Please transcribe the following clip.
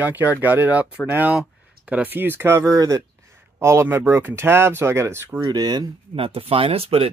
Junkyard, got it up for now. Got a fuse cover that all of my broken tabs, so I got it screwed in. Not the finest, but it